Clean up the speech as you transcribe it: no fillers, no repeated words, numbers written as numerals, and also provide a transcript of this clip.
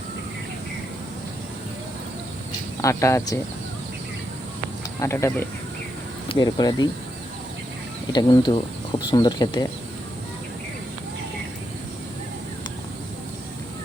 আটা আছে, আটাটা বের করে দিই। এটা কিন্তু খুব সুন্দর খেতে।